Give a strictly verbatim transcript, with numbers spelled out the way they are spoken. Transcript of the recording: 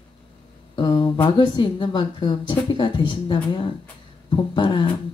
어, 막을 수 있는 만큼 채비가 되신다면 봄바람.